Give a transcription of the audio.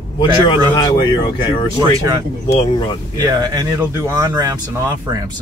Once you're on the highway, you're okay, or a straight long run. Yeah, and it'll do on ramps and off ramps.